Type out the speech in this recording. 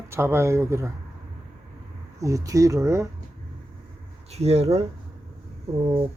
잡아요. 여기를, 이 뒤에를 이렇게.